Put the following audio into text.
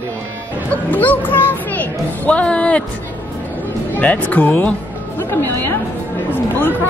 Look, blue crawfish. What? That's cool. Look, Amelia. This blue crawfish.